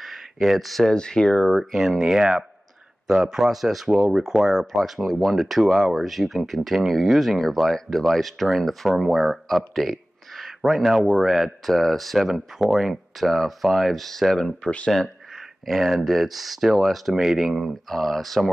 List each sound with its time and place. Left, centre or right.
0.0 s a sound: centre
0.9 s speech: centre
1.5 s speech: centre
14.6 s speech: left
15.6 s speech: centre
17.6 s speech: centre